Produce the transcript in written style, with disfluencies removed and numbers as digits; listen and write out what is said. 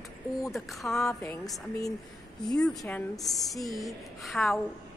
All the carvings, I mean, you can see how